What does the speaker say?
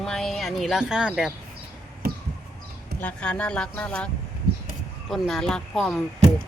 ใหม่อันนี้ราคาแบบ ราคาน่ารักน่ารัก ต้นน่ารักพร้อมปลูก